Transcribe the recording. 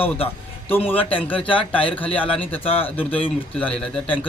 होता, तो मुलगा टँकरच्या टायरखाली आला आणि त्याचा दुर्दैवी मृत्यू झालेला आहे. त्या टँकर.